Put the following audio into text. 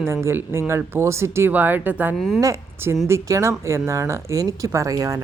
എങ്കിൽ നിങ്ങൾ പോസിറ്റീവായിട്ട് തന്നെ ചിന്തിക്കണം എന്നാണ് എനിക്ക് പറയാനുള്ളത്.